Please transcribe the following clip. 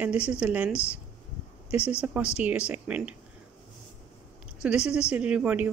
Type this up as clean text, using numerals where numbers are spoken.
And this is the lens. This is the posterior segment. So this is the ciliary body.